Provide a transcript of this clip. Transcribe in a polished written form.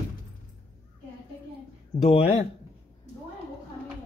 दो हैं।